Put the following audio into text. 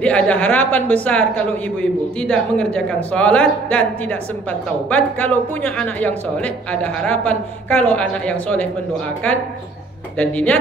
Jadi ada harapan besar kalau ibu-ibu tidak mengerjakan salat dan tidak sempat taubat, kalau punya anak yang soleh ada harapan kalau anak yang soleh mendoakan dan.